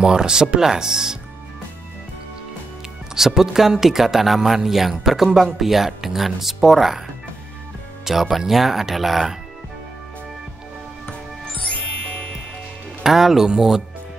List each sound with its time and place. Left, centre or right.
0.0 s speech: centre
3.2 s speech: centre
8.0 s speech: centre
11.9 s music: left
13.0 s speech: centre